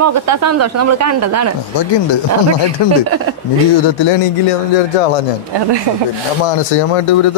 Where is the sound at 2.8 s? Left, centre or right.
Left.